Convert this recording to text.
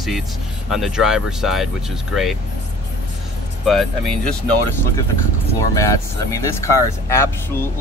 Seats on the driver's side, which is great. But I mean, just notice, look at the floor mats. I mean, this car is absolutely